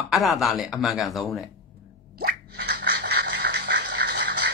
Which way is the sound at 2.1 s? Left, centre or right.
Right.